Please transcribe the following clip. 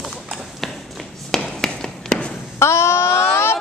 Up.